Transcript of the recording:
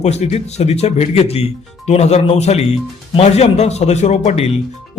उपस्थितीत सदिच्छा भेट घेतली. 2009 साली माजी आमदार सदाशिवराव पाटील.